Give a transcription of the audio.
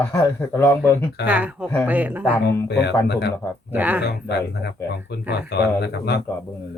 ก็ลองเบิ่ง ครับ ค่ะ68นะคะ ตามความฝันผมนะครับ จ้ะ ความฝันนะครับของคุณพ่อสอนนะครับเนาะ ต่อเบิ่ง